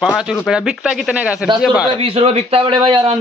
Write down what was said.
5 रुपए का बिकता कितने का सर? 10 रुपए 20 रुपए बिकता है बड़े भाई आराम।